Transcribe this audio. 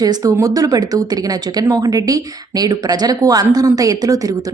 చేస్తూ ముద్దులు పెడుతూ తిరిగిన జగన్మోహన్ రెడ్డి నేడు ప్రజలకు అందనంత ఎత్తులో తిరుగుతున్నారు.